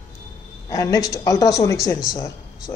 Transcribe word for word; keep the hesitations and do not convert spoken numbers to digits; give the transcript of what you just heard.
And next, ultrasonic sensor. So